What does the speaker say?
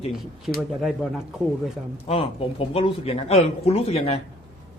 ริง คิดว่าจะได้โบนัสคู่ด้วยซ้ำ เออผมก็รู้สึกอย่างนั้นเออคุณรู้สึกยังไง